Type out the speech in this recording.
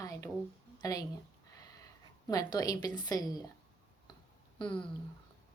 ายรูปอะไรเงี้ย เหมือนตัวเองเป็นสื่อ อืม